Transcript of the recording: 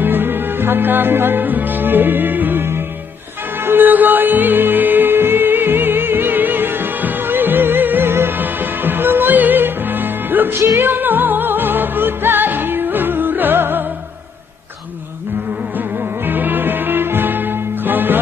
儚く消える。ぬごいぬごい浮世の舞台裏。鏡。